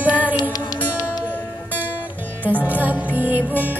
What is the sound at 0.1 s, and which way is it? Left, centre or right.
Music, right.